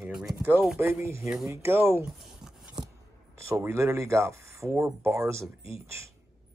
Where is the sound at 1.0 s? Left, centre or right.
Right.